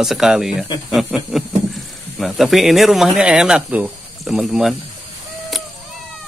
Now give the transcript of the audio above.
Sekali ya. Nah, tapi ini rumahnya enak tuh, teman-teman.